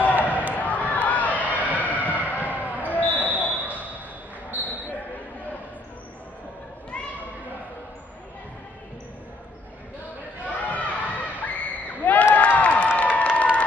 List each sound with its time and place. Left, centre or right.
0.2 s a sound: left
2.7 s basketball bounce: left
4.5 s basketball bounce: right
10.4 s chatter: left
11.4 s crowd: left